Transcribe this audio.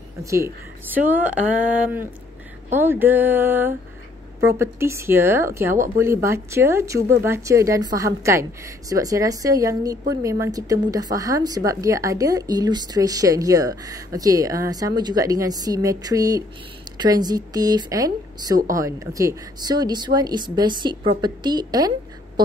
Okay, so all the properties here, okay, awak boleh baca, cuba baca dan fahamkan. Sebab saya rasa yang ni pun memang kita mudah faham sebab dia ada illustration here. Okay, sama juga dengan symmetric, transitive and so on. Okay, so this one is basic property and